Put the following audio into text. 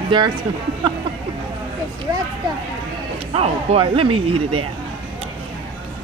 Dirty. This red stuff. Oh boy, let me eat it there.